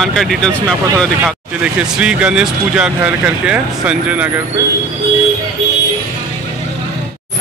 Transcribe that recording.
का डिटेल्स मैं आपको थोड़ा दिखा। ये देखिए श्री गणेश पूजा घर करके संजय नगर पे।